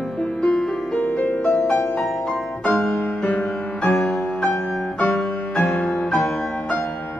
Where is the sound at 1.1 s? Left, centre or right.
Left.